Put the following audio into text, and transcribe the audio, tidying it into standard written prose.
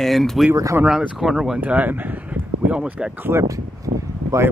And we were coming around this corner one time. We almost got clipped by a